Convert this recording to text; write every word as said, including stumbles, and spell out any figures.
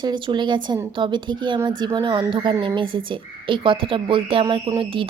ছেড়ে চলে গেছেন তবে থেকেই আমার জীবনে অন্ধকার নেমে এসেছে। এই কথাটা বলতে আমার কোনো দ্বিধা।